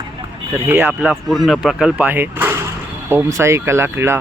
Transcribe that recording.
तर हे आपला पूर्ण प्रकल्प आहे, ओमसाई कला क्रीडा.